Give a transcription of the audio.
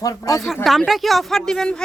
Offer দামটা কি offer দিবেন ভাই?